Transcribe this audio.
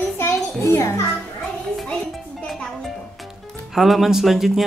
Iya. Halaman selanjutnya.